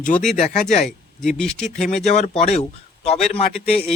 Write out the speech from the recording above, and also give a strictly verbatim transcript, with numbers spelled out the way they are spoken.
যদি দেখা যায় যে বৃষ্টি থেমে যাওয়ার পরেও টবের মাটিতে এই